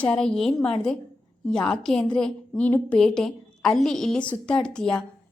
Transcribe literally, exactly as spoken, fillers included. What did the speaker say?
ವಿಚಾರ ಏನು ಮಾಡಿದೆ? ಯಾಕೆ ಅಂದರೆ ನೀನು ಪೇಟೆ, ಅಲ್ಲಿ ಇಲ್ಲಿ ಸುತ್ತಾಡ್ತೀಯ.